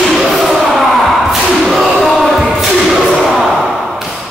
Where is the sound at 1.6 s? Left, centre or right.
Centre.